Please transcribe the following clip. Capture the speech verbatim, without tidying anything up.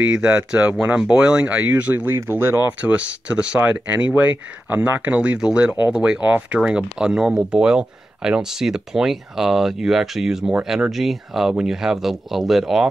That uh, when I'm boiling, I usually leave the lid off to, us to the side anyway. I'm not gonna leave the lid all the way off during a, a normal boil. I don't see the point. Uh, you actually use more energy uh, when you have the lid off.